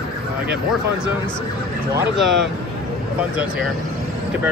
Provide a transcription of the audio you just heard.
Again, more fun zones. There's a lot of the fun zones here compared.